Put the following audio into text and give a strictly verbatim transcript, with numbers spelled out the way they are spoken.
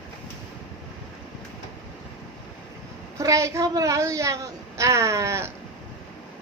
ใครเข้ามาแล้วหรือยังอ่า